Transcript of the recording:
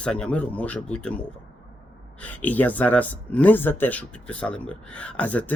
Підписання миру може бути мова. І я зараз не за те, що підписали мир, а за те,